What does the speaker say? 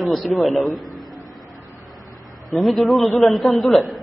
Muslimu nawi. Nami duluun dulan tan dulan.